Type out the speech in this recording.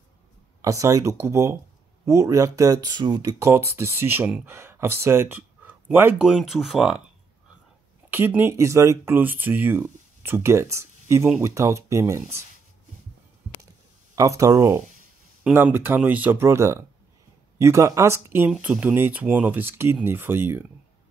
Asari Dokubo, who reacted to the court's decision, have said, "Why going too far? Kidney is very close to you to get, even without payment. After all, Nnamdi Kanu is your brother. You can ask him to donate one of his kidney for you."